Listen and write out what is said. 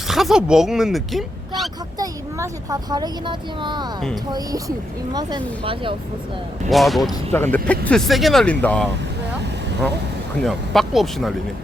사서 먹는 느낌? 그냥 각자 입맛이 다 다르긴 하지만 저희 입맛엔 맛이 없었어요. 와, 너 진짜 근데 팩트 세게 날린다. 왜요? 어? 그냥 빠꾸 없이 날리네.